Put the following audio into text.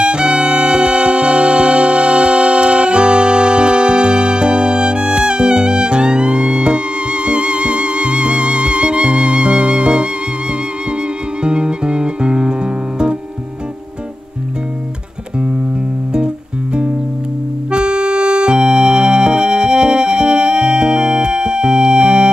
(no speech)